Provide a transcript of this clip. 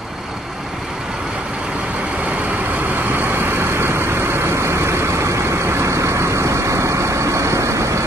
(no speech)